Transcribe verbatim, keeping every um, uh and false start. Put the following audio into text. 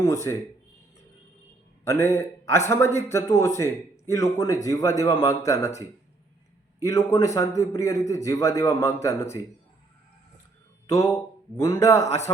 છે અને અસામાજિક તત્વો છે એ લોકોને જીવવા દેવા માગતા નથી, એ લોકોને શાંતિપ્રિય રીતે જીવવા દેવા માગતા નથી. તો ગુંડા.